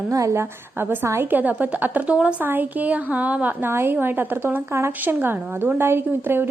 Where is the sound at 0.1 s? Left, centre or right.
Right.